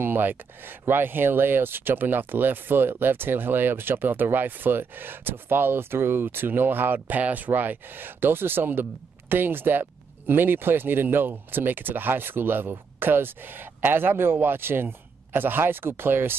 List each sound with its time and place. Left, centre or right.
0.0 s speech: right